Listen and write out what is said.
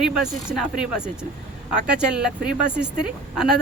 Free bus ఇచ్చిన, free bus ఇచ్చిన, అక్క చెల్లెలకు ఫ్రీ బస్ ఇస్తే.